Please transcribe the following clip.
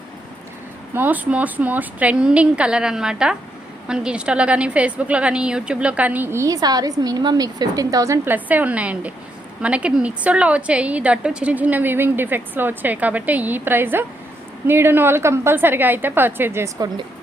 Most most most trending colour అనమాట. మనకి ఇన్స్టాలో కానీ, ఫేస్బుక్లో కానీ, యూట్యూబ్లో కానీ ఈ సారీస్ మినిమం మీకు 15,000 ప్లస్సే ఉన్నాయండి. మనకి మిక్స్డ్లో వచ్చాయి, దట్ చిన్న చిన్న వీవింగ్ డిఫెక్ట్స్లో వచ్చాయి కాబట్టి ఈ ప్రైస్ నీడున్న వాళ్ళు కంపల్సరీగా అయితే పర్చేజ్ చేసుకోండి.